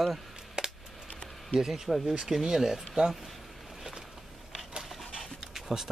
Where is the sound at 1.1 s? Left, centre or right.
Left.